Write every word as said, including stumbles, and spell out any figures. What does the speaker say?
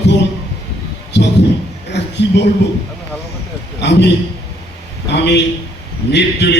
তখন তখন আর কি বলবো, আমি আমি নির্দলীয়।